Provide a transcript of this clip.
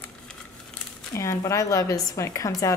And what I love is when it comes out,